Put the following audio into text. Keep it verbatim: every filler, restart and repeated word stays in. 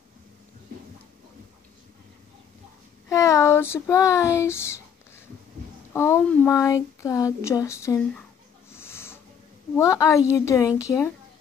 Hello, surprise! Oh my god, Justin. What are you doing here?